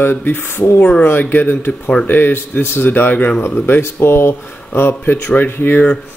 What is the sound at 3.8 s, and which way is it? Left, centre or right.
A man's voice, left.